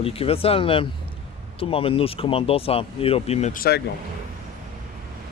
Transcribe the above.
Stoliki weselne. Tu mamy nóż komandosa i robimy przegląd.